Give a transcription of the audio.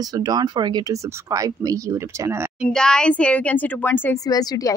So don't forget to subscribe my YouTube channel. And guys, here you can see 2.6 USDT.